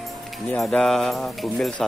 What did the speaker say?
Ini ada bumil.